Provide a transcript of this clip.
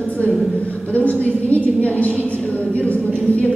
Цены. Потому что, извините меня, лечить вирусную инфекцию.